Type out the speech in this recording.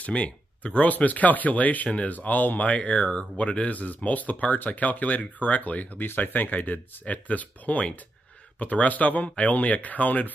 To me. The gross miscalculation is all my error. What it is, is most of the parts I calculated correctly, at least I think I did at this point, but the rest of them, I only accounted